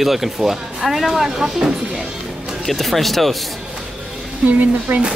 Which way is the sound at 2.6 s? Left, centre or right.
Centre.